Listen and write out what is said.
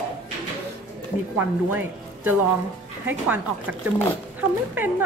มีควันด้วย จะลองให้ควันออกจากจมูกทำไม่เป็นนะ